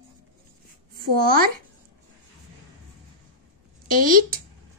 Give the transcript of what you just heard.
4, 8.